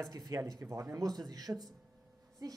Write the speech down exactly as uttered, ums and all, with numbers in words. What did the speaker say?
Es gefährlich geworden. Er musste sich schützen. Sich.